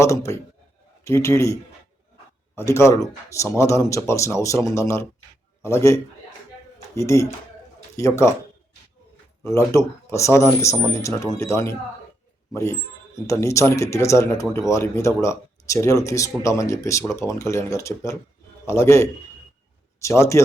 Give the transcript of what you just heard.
వివాదంపై టీటీడీ అధికారులు సమాధానం చెప్పాల్సిన అవసరం ఉందన్నారు. అలాగే ఇది ఈ యొక్క లడ్డు ప్రసాదానికి సంబంధించినటువంటి దాన్ని మరి ఇంత నీచానికి దిగజారినటువంటి వారి మీద కూడా చర్యలు తీసుకుంటామని చెప్పేసి కూడా పవన్ కళ్యాణ్ గారు చెప్పారు. అలాగే జాతీయ